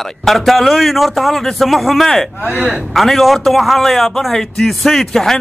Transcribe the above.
Artaalooyin horta hala dhisa ma xumee. Aniga horta waxaan la yaabanahay tii sayidka.